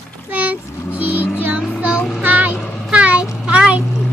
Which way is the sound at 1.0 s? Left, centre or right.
Right.